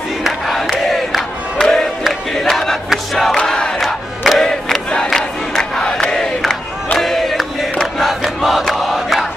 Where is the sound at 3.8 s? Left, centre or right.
Centre.